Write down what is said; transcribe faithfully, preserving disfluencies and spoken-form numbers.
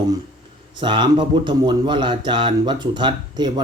ม สาม พระพุทธมนต์วราจารย์วัดสุทัศน์เทพ